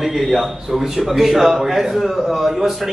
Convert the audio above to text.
Area, so we should avoid As them. You are studying.